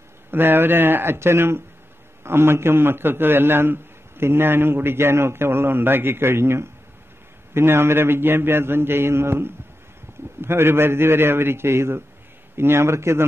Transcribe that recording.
അത് അവരെ അച്ഛനും അമ്മയ്ക്കും മക്കൾക്കും എല്ലാം തിന്നാനും കുടിക്കാനും ഒക്കെ ഉള്ള ഉണ്ടാക്കി കഴിഞ്ഞു. പിന്നെ അവരെ വിദ്യാഭ്യാസം ചെയ്യുന്നതും ഒരു പരിധിവരെ അവർ ചെയ്തു. ഇനി അവർക്കിത്.